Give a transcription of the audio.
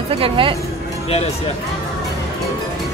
It's a good hit. Yeah, it is, yeah.